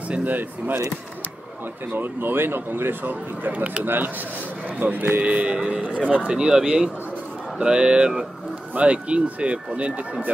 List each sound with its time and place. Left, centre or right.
0.1 s speech: right
1.9 s speech: right
3.1 s speech: right
5.2 s speech: right